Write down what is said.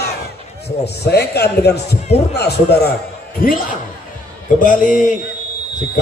Selesaikan dengan sempurna saudara Gilang. Kembali.